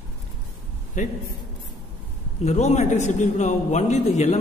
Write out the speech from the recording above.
Right? இந்த row matrix எப்படி இருக்குன்னா, ஒன்லி the.